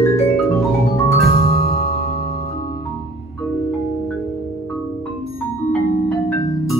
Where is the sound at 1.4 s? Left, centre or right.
Left.